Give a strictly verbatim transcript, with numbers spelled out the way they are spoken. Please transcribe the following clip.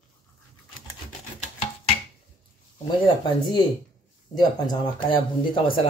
Omoni nde napanzi ye, nde bapanzaka makayabu nde ntango basala.